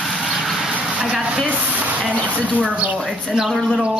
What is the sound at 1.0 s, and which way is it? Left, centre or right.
Speech, right.